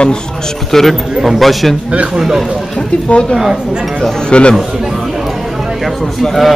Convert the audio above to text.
Van Superturk, van Basjen. Film.